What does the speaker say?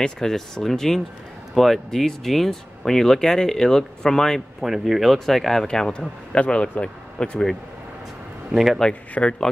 Nice because it's slim jeans, but these jeans, when you look at it, it look, from my point of view, it looks like I have a camel toe. That's what it looks like. It looks weird. And they got like shirt, long.